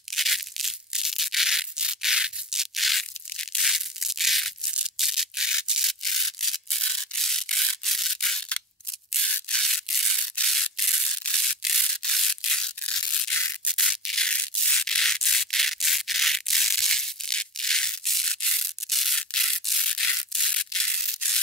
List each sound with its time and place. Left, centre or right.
0.1 s crushing: centre
4.9 s rub: centre
9.2 s a sound: centre
9.6 s crushing: centre
10.4 s sanding: centre
13.0 s crushing: centre
13.7 s rub: centre
18.9 s sanding: centre
19.1 s rub: centre
20.4 s a sound: centre